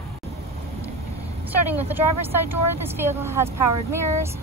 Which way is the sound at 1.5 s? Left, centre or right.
Centre.